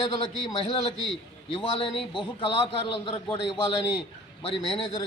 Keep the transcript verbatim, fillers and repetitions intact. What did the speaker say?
పేదలకి, మహిళలకి ఇవ్వాలని, బహు కళాకారులందరికి కూడా ఇవ్వాలని మరి మేనేజర్.